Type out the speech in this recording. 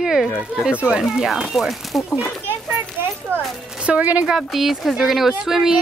Here, Yeah, get the four. This one. Yeah, 4. Oh, oh. Give her this one. So we're going to grab these because we're going to go swimming.